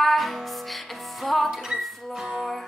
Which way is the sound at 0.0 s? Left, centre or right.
Centre.